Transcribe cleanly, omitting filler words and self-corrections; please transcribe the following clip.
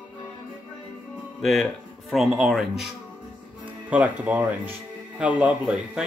They're from Orange, product of Orange. How lovely.